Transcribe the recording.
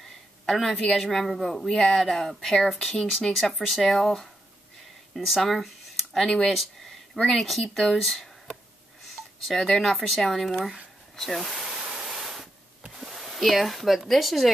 I don't know if you guys remember, but we had a pair of kingsnakes up for sale in the summer. Anyways, we're going to keep those, so they're not for sale anymore. So, yeah, but this is a